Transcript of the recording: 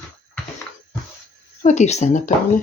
От і все, напевне.